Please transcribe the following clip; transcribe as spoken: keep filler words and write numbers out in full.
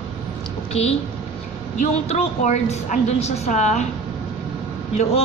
Okay? Yung true chords, andun siya sa loob.